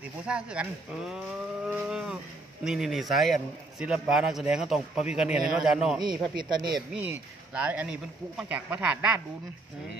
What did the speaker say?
สิบูชาคือกัน เออ นี่สายอันศิลปะนักแสดงเขาต้องพระพิฆเนศเนาะอาจารย์เนาะ มีพระพิฆเนศมีหลาย อันนี้เป็นกุมาจากพระธาตุนาดูน